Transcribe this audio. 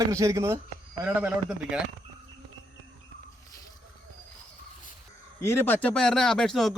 കൃഷി ചെയ്തിരിക്കുന്നത്. അവരുടെ വില കൊടുത്തിട്ടിരിക്കണേ. ഈ ഒരു പച്ചപ്പയറിനെ അപേക്ഷിച്ച്.